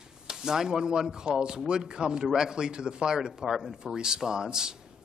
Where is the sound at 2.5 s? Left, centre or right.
Right.